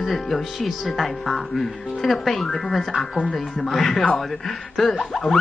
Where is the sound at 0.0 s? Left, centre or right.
Centre.